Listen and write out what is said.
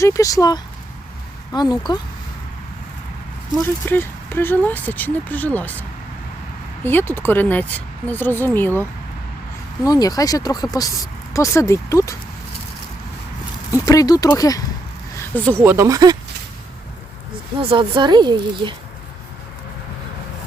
Вже й пішла. А ну-ка. Може, прижилася чи не прижилася? Є тут корінець, незрозуміло. Ну ні, хай ще трохи посидить тут. Прийду трохи згодом. Назад зариє її.